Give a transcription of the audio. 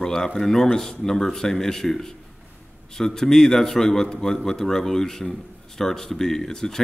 Overlap, an enormous number of same issues. So to me, that's really what the revolution starts to be. It's a